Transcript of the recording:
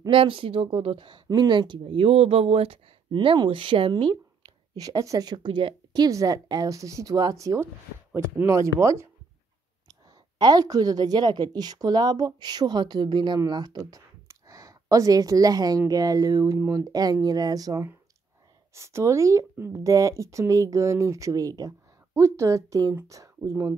Nem szidokodott, mindenkivel jóba volt, nem volt semmi, és egyszer csak ugye képzeld el azt a szituációt, hogy nagy vagy, elküldöd a gyereket iskolába, soha többé nem látod. Azért lehengerlő, úgymond ennyire ez a sztori, de itt még nincs vége. Úgy történt, úgymond.